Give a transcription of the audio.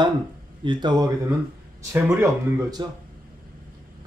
있다고 하게 되면 재물이 없는 거죠.